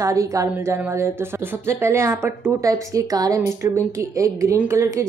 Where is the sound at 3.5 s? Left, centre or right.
Right.